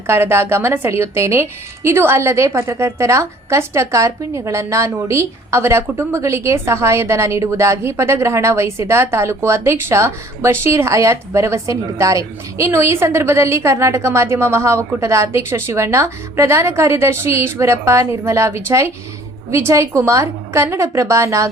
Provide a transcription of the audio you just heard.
ಸರ್ಕಾರದ ಗಮನ ಸೆಳೆಯುತ್ತೇನೆ. ಇದು ಅಲ್ಲದೆ ಪತ್ರಕರ್ತರ ಕಷ್ಟ ಕಾರ್ಪಣ್ಯಗಳನ್ನ ನೋಡಿ ಅವರ ಕುಟುಂಬಗಳಿಗೆ ಸಹಾಯಧನ ನೀಡುವುದಾಗಿ ಪದಗ್ರಹಣ ವಹಿಸಿದ ತಾಲೂಕು ಅಧ್ಯಕ್ಷ ಬಶೀರ್ ಹಯಾತ್ ಭರವಸೆ ನೀಡಿದ್ದಾರೆ. ಇನ್ನು ಈ ಸಂದರ್ಭದಲ್ಲಿ ಕರ್ನಾಟಕ ಮಾಧ್ಯಮ ಮಹಾ ಒಕ್ಕೂಟದ ಅಧ್ಯಕ್ಷ ಶಿವಣ್ಣ, ಪ್ರಧಾನ ಕಾರ್ಯದರ್ಶಿ ಈಶ್ವರಪ್ಪ, ನಿರ್ಮಲಾ ವಿಜಯ್, ವಿಜಯ್ ಕುಮಾರ್, ಕನ್ನಡಪ್ರಭ.